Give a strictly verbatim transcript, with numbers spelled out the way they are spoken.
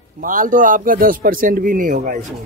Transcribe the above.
माल तो आपका दस परसेंट भी नहीं होगा इसमें।